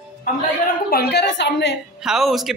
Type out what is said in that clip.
हम इधर हमको बंकर है सामने। हाँ, उसके।